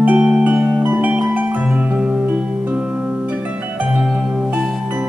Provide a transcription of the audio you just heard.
(no speech)